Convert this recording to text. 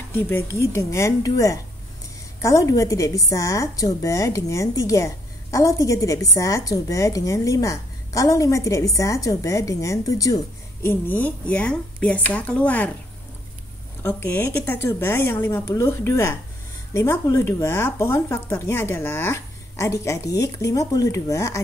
dibagi dengan 2. Kalau 2 tidak bisa, coba dengan 3. Kalau 3 tidak bisa, coba dengan 5. Kalau 5 tidak bisa, coba dengan 7. Ini yang biasa keluar. Oke, kita coba yang 52. 52, pohon faktornya adalah adik-adik, 52.